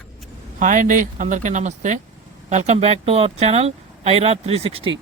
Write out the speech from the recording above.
Hi అండి, అందరికీ నమస్తే. Welcome back to our channel Aira 360.